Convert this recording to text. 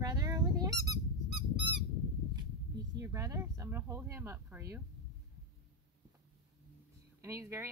Brother over there? You see your brother? So I'm going to hold him up for you. And he's very